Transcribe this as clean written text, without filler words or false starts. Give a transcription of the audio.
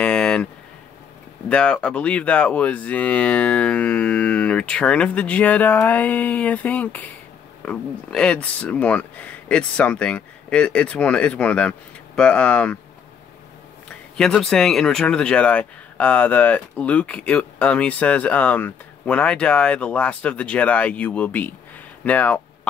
And that, I believe that was in Return of the Jedi, I think. It's one. It's something. It's one of them. But he ends up saying in Return of the Jedi, that Luke, he says, when I die, the last of the Jedi you will be. Now,